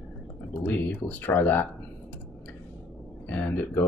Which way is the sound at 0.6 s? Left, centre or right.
Centre.